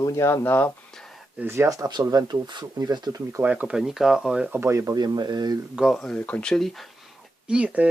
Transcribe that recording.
Na zjazd absolwentów Uniwersytetu Mikołaja Kopernika, oboje bowiem go kończyli. I